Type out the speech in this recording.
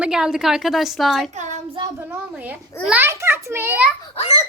Geldik arkadaşlar. Kanalımıza abone olmayı, Like atmayı.